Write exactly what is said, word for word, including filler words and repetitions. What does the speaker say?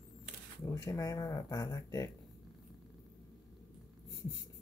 รู้ใช่ไหมว่าป๊ารักเด็ก